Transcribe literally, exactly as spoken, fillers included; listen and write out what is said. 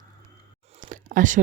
আসলে।